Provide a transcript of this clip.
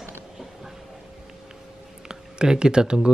Oke, kita tunggu